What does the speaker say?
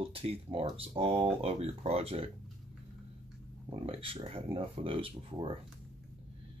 Teeth marks all over your project. I want to make sure I had enough of those before I